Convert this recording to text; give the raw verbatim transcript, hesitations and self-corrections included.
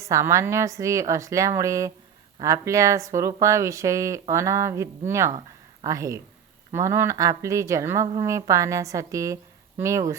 सामान्य स्त्री असल्यामुळे आपल्या स्वरूपाविषयी अनभिज्ञ आहे. म्हणून आपली जन्मभूमी पाहण्यासाठी मी.